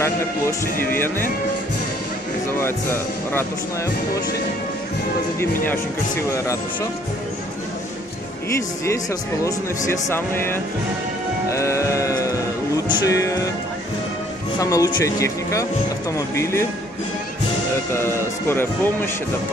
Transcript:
Центральной площади Вены. Называется Ратушная площадь. Позади меня очень красивая ратуша. И здесь расположены все самые лучшая техника, автомобили. Это скорая помощь, это